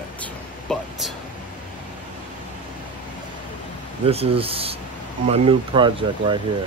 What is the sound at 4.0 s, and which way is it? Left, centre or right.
Speech, centre.